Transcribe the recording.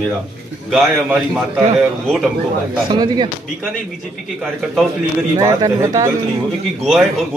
मेरा गाय हमारी माता है और वोट हमको माता है। समझ गया। बीकानेर बीजेपी के कार्यकर्ताओं के लिए अगर ये बात कहें तो गलत नहीं होगी कि गोवा और।